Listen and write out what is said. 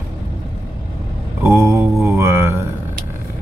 Ou.